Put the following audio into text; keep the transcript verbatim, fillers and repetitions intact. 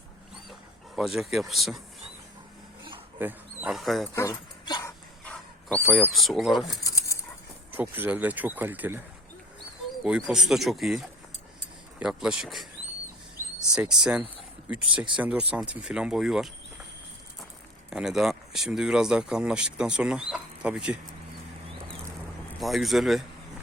Bacak yapısı ve arka ayakları, kafa yapısı olarak çok güzel ve çok kaliteli. Boyu posu da çok iyi. Yaklaşık seksen üç seksen dört santim falan boyu var. Yani daha şimdi biraz daha kalınlaştıktan sonra tabii ki daha güzel ve